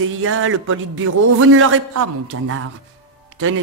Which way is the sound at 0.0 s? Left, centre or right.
Right.